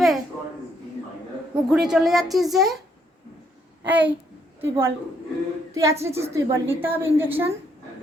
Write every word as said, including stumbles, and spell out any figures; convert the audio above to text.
মুখ ঘুরিয়ে চলে যাচ্ছিস যে। এই তুই বল, তুই আছড়েছিস, তুই বল, নিতে হবে ইঞ্জেকশন?